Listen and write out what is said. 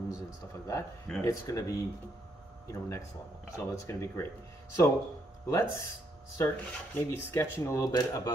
And stuff like that. Yeah. It's going to be, you know, next level. So it's going to be great. So let's start maybe sketching a little bit about.